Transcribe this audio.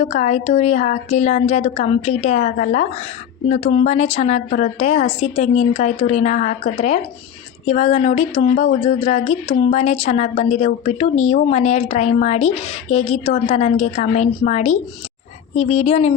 ಕಾಯಿ ತುರಿ ಹಾಕಲಿಲ್ಲ ಅಂದರೆ ಅದು ಕಂಪ್ಲೀಟೇ ಆಗಲ್ಲ, ಇನ್ನು ತುಂಬಾ ಚೆನ್ನಾಗಿ ಬರುತ್ತೆ ಹಸಿ ತೆಂಗಿನಕಾಯಿ ತುರಿನ ಹಾಕಿದ್ರೆ. ಇವಾಗ ನೋಡಿ, ತುಂಬ ಉದುದ್ರಾಗಿ ತುಂಬಾ ಚೆನ್ನಾಗಿ ಬಂದಿದೆ ಉಪ್ಪಿಟ್ಟು. ನೀವು ಮನೆಯಲ್ಲಿ ಟ್ರೈ ಮಾಡಿ ಹೇಗಿತ್ತು ಅಂತ ನನಗೆ ಕಮೆಂಟ್ ಮಾಡಿ. ಈ ವಿಡಿಯೋ ನಿಮಗೆ.